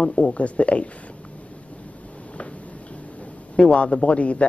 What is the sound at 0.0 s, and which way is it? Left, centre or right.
Speech, left.